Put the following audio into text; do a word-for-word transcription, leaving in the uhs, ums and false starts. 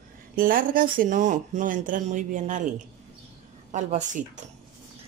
largas y no, no entran muy bien al, al vasito.